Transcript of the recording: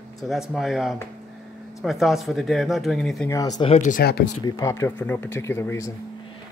So that's my thoughts for the day. I'm not doing anything else. The hood just happens to be popped up for no particular reason.